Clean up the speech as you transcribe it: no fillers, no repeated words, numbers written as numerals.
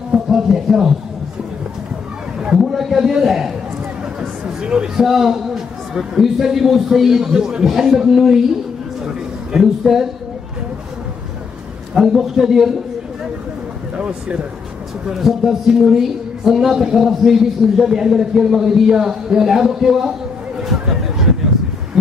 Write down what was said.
فقرة الاعتراف. هناك درع سيسلمه السيد محمد النوري الأستاذ المقتدر. تفضل السي النوري، الناطق الرسمي باسم الجامعة الملكية المغربية لألعاب القوى.